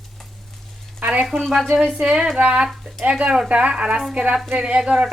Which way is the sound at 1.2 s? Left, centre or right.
Centre.